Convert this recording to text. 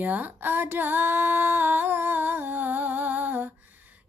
Ada.